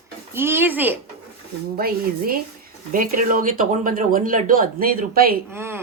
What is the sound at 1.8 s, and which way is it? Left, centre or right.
Speech, right.